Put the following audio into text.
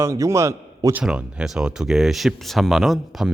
65,000원 해서 두 개에 13만원 판매.